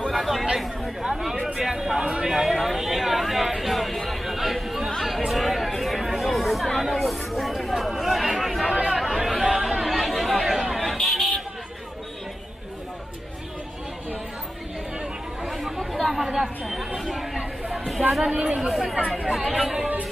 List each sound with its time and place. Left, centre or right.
0.6 s speech: centre
2.2 s chatter: centre
8.6 s chatter: right
9.0 s chatter: centre
11.1 s a sound: centre
15.4 s chatter: centre
17.7 s a sound: centre
18.3 s speech: right
18.7 s speech: centre